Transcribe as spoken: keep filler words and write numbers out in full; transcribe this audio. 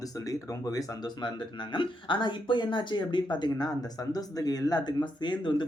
சொல்லி ரொம்பவே சந்தோஷமா இருந்துட்டு இருந்தாங்க. ஆனா இப்போ என்னாச்சு அப்படின்னு பார்த்தீங்கன்னா, அந்த சந்தோஷத்துக்கு எல்லாத்துக்குமே சேர்ந்து வந்து.